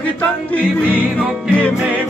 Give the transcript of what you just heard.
Tan divino que me